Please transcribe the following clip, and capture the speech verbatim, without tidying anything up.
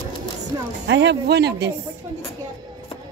Smells I have one of this. Which one did you get?